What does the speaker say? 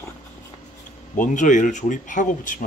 먼저 얘를 조립하고 붙이면.